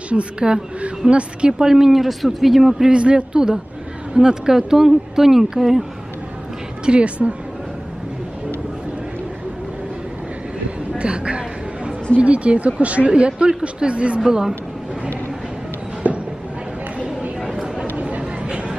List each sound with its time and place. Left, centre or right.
0.1 s a woman's voice: right
1.6 s speech: centre
2.9 s speech: right; by 5.9 s centre
6.9 s speech: right
11.0 s a sound: right
12.2 s speech: right
16.0 s a sound: right
17.4 s a sound: centre
17.9 s chatter: right